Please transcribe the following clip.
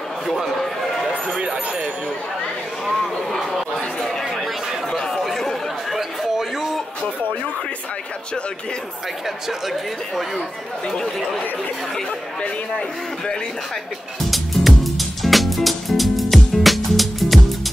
You want? Let's do it, I share with you. But for you, Chris, I capture again. I capture again for you. Thank you, thank you, thank you. Okay, very nice. Very nice.